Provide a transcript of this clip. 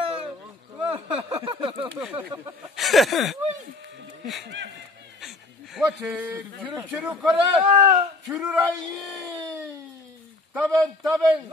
Wache, khiru khiru kore, khiru rai. Taben, taben.